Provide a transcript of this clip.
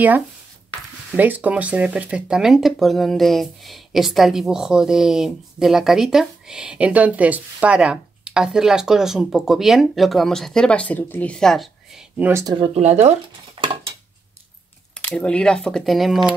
¿Veis cómo se ve perfectamente por donde está el dibujo de la carita? Entonces, para hacer las cosas un poco bien, lo que vamos a hacer va a ser utilizar nuestro rotulador, el bolígrafo que tenemos.